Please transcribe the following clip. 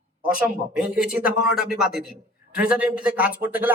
অসম্ভব। এই চিন্তা ভাবনাটা আপনি বাদ দিয়ে দেন। ট্রেজারি এমডিতে কাজ করতে গেলে।